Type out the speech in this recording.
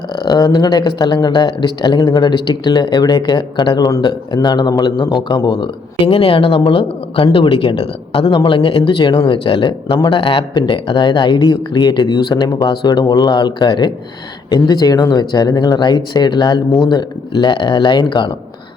നിങ്ങളുടെയൊക്കെ സ്ഥലങ്ങളുടെ അല്ലെങ്കിൽ നിങ്ങളുടെ ഡിസ്ട്രിക്റ്റിൽ എവിടെയൊക്കെ കടകളുണ്ട് എന്നാണ് നമ്മളിന്ന് നോക്കാൻ പോകുന്നത്. എങ്ങനെയാണ് നമ്മൾ കണ്ടുപിടിക്കേണ്ടത്? അത് നമ്മൾ എന്ത് ചെയ്യണമെന്ന് വെച്ചാൽ, നമ്മുടെ ആപ്പിന്റെ, അതായത് ID create ചെയ്ത് യൂസർ നെയിം പാസ്വേഡും ഉള്ള ആൾക്കാർ എന്ത് ചെയ്യണമെന്ന് വെച്ചാൽ, നിങ്ങൾ റൈറ്റ് സൈഡിൽ ആ 3 ലൈൻ കാണും.